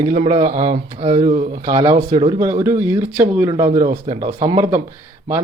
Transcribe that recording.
നമ്മുടെ ഒരു കാലാവസ്ഥയുടെ ഒരു ഈർച്ച പൊതുവിലുണ്ടാകുന്ന ഒരു അവസ്ഥയുണ്ടാവും. സമ്മർദ്ദം.